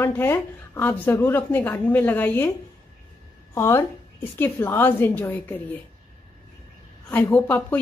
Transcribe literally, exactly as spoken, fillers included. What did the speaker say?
है, आप ज़रूर अपने गार्डन में लगाइए और इसके फ्लावर्स एंजॉय करिए। I hope आपको।